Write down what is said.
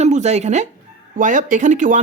বুঝাই এখানে Y of, এখানে কি? ওয়ান।